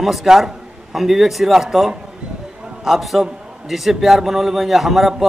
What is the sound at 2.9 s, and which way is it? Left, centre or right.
Speech, centre.